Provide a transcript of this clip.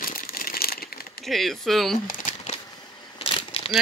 Okay, so.